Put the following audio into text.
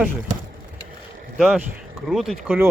Даже крутить колеса.